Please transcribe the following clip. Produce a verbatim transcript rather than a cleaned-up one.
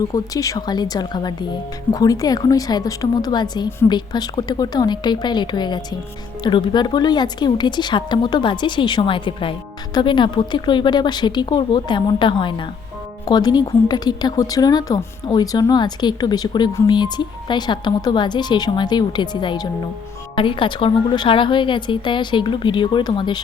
করছি সকালের জলখাবার দিয়ে। ঘড়িতে এখন ওই সাড়ে দশটার মতো বাজে। ব্রেকফাস্ট করতে করতে অনেকটাই প্রায় লেট হয়ে গেছে। রবিবার বলেই আজকে উঠেছি সাতটা মতো বাজে সেই সময়তে প্রায়। তবে না, প্রত্যেক রবিবারে আবার সেটি করব তেমনটা হয় না। কদিনই ঘুমটা ঠিকঠাক হচ্ছিল না তো, ওই জন্য আজকে একটু বেশি করে ঘুমিয়েছি। প্রায় সাতটা মতো বাজে সেই সময়তেই উঠেছি, তাই জন্য বাড়ির কাজকর্মগুলো সারা হয়ে গেছে, তাই আর সেইগুলো ভিডিও করে তোমাদের।